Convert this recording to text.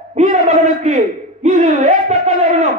வீரமகனுக்கு இதுவே தக்க தருணம்.